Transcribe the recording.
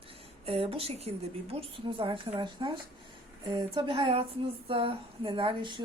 Bu şekilde bir burçsunuz arkadaşlar. Tabii hayatınızda neler yaşıyorsunuz?